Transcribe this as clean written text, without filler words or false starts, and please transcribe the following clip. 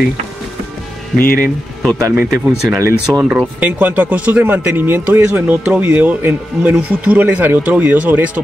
Miren, totalmente funcional el sunroof. En cuanto a costos de mantenimiento y eso, en otro video, en un futuro les haré otro video sobre esto.